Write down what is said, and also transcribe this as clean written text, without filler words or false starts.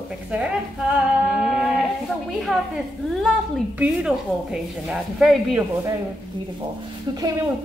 Fixer. Hi. So we have this lovely, beautiful patient, actually very beautiful, very beautiful, who came in with